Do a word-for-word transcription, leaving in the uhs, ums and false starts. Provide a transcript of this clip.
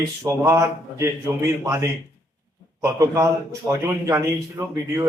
এই সভার যে জমির মালিক গতকাল ছজন জানিয়েছিল বিডিও।